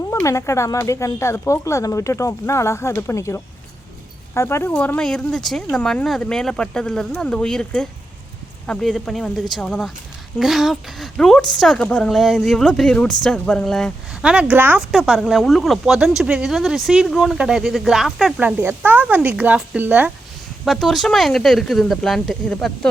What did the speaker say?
மெனக்கடாமல் அப்படியே கண்டுட்டு அது போக்கில் அதை நம்ம விட்டுட்டோம் அப்படின்னா அழகாக இது பண்ணிக்கிறோம். அது பாட்டுக்கு ஓரமாக இருந்துச்சு. இந்த மண் அது மேலே பட்டதுலேருந்து அந்த உயிருக்கு அப்படியே இது பண்ணி வந்துக்குச்சு, அவ்வளோதான். கிராஃப்ட் ரூட் ஸ்டாக்கை பாருங்களேன், இது எவ்வளோ பெரிய ரூட் ஸ்டாக் பாருங்களேன். ஆனால் கிராஃப்ட்டை பாருங்களேன், உள்ளுக்குள்ளே புதஞ்சு போய். இது வந்து சீட் க்ரோன்னு கிடையாது, இது கிராஃப்டட் பிளான்ட். எத்தா தண்டி கிராஃப்ட் இல்லை. 10 வருஷமாக என்கிட்ட இருக்குது இந்த பிளான்ட்டு. இது 10.